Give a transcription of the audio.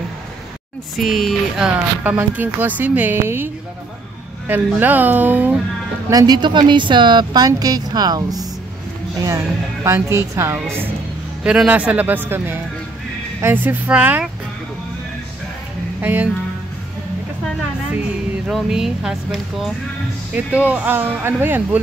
Si pamangkin ko si May. Hello! Nandito kami sa Pancake House. Ayan, Pancake House. Pero nasa labas kami. Ayan si Frank. Ayan. Si Romy, husband ko. Ito ang, ano ba yan?